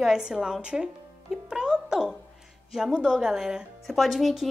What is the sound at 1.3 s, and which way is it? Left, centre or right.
Music, centre.